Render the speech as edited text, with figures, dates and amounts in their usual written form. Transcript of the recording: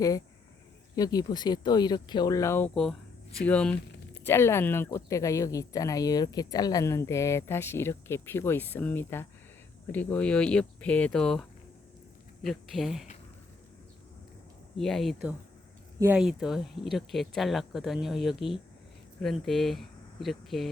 여기 보세요. 또 이렇게 올라오고 지금 잘랐는 꽃대가 여기 있잖아요. 이렇게 잘랐는데 다시 이렇게 피고 있습니다. 그리고 요 옆에도 이렇게 이 아이도 이렇게 잘랐거든요. 여기. 그런데 이렇게.